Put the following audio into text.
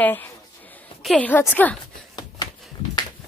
Okay, let's go.